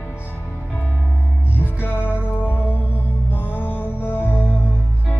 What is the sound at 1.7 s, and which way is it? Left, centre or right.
Music, left.